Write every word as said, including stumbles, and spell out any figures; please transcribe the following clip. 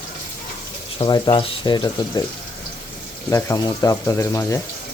সবাই তো আসছে, এটা তো দেখামো তো আপনাদের মাঝে।